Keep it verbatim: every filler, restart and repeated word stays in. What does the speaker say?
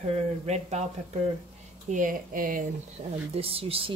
Red bell pepper here, and um, this you see.